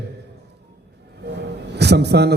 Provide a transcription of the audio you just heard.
സംസ്ഥാന.